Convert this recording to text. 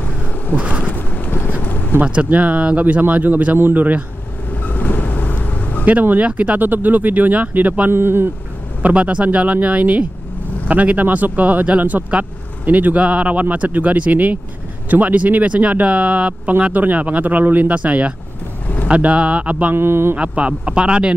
Macetnya nggak bisa maju, nggak bisa mundur ya. Oke teman-teman ya, kita tutup dulu videonya di depan perbatasan jalannya ini, karena kita masuk ke jalan shortcut. Ini juga rawan macet juga di sini. Cuma di sini biasanya ada pengaturnya, pengatur lalu lintasnya ya. Ada abang apa, Pak Raden.